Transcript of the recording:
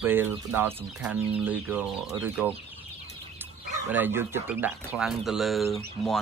ពេលផ្ដោតសំខាន់ឬក៏បើយកចិត្តទុកដាក់ខ្លាំងទៅលើមាន់។